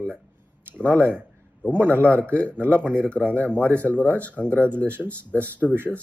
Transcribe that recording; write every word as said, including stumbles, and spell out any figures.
அதனால் ரொம்ப நல்லா இருக்குது, நல்லா பண்ணியிருக்கிறாங்க. மாரி செல்வராஜ், congratulations, best wishes.